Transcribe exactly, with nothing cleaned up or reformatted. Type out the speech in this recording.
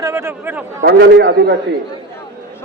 Bangali Adivasi.